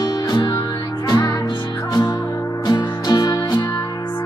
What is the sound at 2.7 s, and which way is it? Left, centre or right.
Music, left.